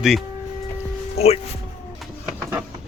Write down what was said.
Ой.